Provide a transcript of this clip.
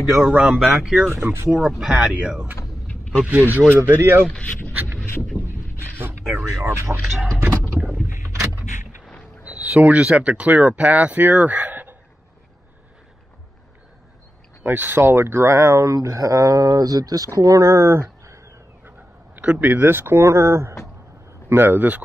Go around back here and pour a patio. Hope you enjoy the video. Oh, there we are parked. So we'll just have to clear a path here. Nice solid ground. Is it this corner? Could be this corner. No, this